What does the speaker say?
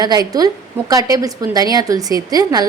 மிளகாய்த்தூள், 3/4 table spoon தனியாத்தூள் சேர்த்து நல்லா